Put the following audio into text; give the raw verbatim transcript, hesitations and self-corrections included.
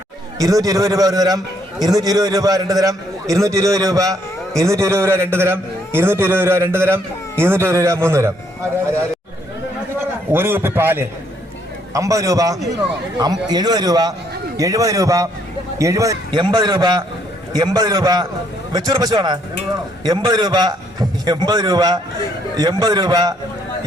ഇരുന്നൂറ്റി ഇരുപത് രൂപ ഒരു തരം, ഇരുന്നൂറ്റി ഇരുപത് രൂപ രണ്ട് തരം, ഇരുന്നൂറ്റി ഇരുപത് രൂപ, ഇരുന്നൂറ്റി ഇരുപത് രൂപ രണ്ട് തരം, ഇരുന്നൂറ്റി ഇരുപത് രൂപ രണ്ട് തരം, ഇരുന്നൂറ്റി ഇരുപത് രൂപ മൂന്ന് തരം. ഒരു കുപ്പി പാല് അമ്പത് രൂപ, അം- എഴുപത് രൂപ, എഴുപത് രൂപ, എഴുപത്, എൺപത് രൂപ, എൺപത് രൂപ. വെച്ചൂർ പശുവാണ്. എൺപത് രൂപ, എൺപത് രൂപ, എൺപത് രൂപ.